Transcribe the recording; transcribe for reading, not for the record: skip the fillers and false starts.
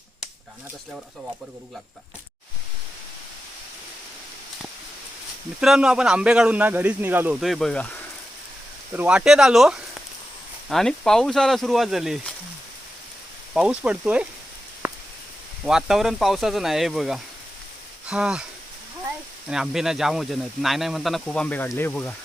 रानात असल्यावर असा वापर करू लागता. मित्रांनो, आपण आंबे काढून ना घरीच निघालो होतोय बघा. तर वाटेत आलो आणि पाऊस आला, सुरुवात झाली. पाऊस पडतोय, वातावरण पावसाचं नाही हे बघा. हा, आणि आंबे ना जाम वजन आहेत. नाही नाही म्हणताना खूप आंबे काढले हे बघा.